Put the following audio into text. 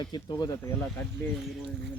ಕಿತ್ತು ಹೋಗೋದತ್ತೆ ಎಲ್ಲ ಕಡ್ಲೆ, ಈರುಳ್ಳಿ.